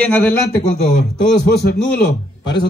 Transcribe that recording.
En adelante, cuando todo esfuerzo es nulo, para eso.